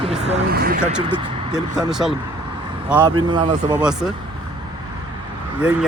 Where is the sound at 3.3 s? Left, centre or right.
Centre.